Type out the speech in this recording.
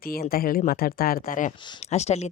ಅಂತ ಹೇಳಿ ಮಾತಾಡ್ತಾ ಇರ್ತಾರೆ. ಅಷ್ಟರಲ್ಲಿ.